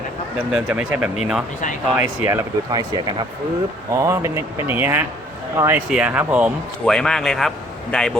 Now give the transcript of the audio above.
เดิมๆจะไม่ใช่แบบนี้เนาะ ไม่ใช่ครับ ท่อไอเสียเราไปดูท่อไอเสียกันครับปึ๊บอ๋อเป็นอย่างนี้ฮะท่อไอเสียครับผมสวยมากเลยครับไดโบ